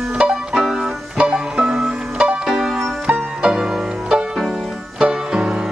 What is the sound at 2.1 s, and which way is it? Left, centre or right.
Music, right.